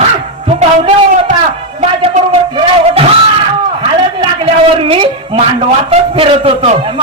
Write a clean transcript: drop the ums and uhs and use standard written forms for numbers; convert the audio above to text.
तू बाहुल्या होता, माझ्या बरोबर फिराय होता. हळद लागल्यावर मी मांडवातच फिरत होतो.